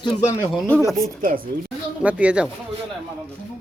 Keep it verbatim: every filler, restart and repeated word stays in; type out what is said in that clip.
তুলবা নে হন বহুত আছে। মাতিয়ে যাও।